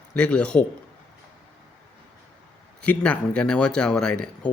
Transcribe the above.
เลขเหลือ 6 คิดหนักเหมือนกันนะว่าจะเอาอะไรเนี่ยเพราะ